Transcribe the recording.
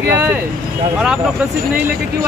गया है और आप लोग रसीद नहीं लेके क्यों?